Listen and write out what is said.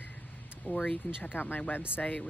Or you can check out my website,